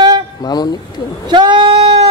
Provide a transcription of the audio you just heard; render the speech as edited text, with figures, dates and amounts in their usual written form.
মামুন একটু।